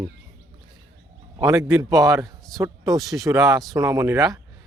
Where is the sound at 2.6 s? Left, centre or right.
Centre.